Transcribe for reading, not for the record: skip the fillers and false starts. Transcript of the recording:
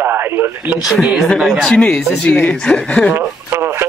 In cinese magari. In cinese, sì. Sono